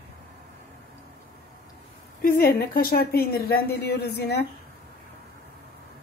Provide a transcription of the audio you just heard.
Üzerine kaşar peyniri rendeliyoruz yine.